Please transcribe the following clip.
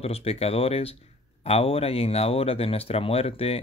Pecadores, ahora y en la hora de nuestra muerte.